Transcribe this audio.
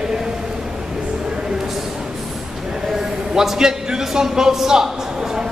Once again, you do this on both sides.